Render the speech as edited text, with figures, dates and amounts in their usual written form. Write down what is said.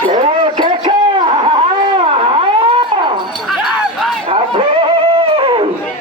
కేక! అబ్బో!